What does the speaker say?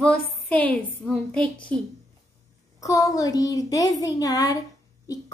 Vocês vão ter que colorir, desenhar e